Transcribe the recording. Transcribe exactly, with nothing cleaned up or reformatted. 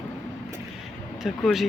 Також.